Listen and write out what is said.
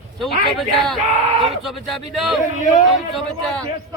1450, 1450 આપી દો, 1450.